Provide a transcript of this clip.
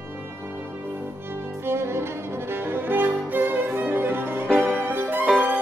(no speech)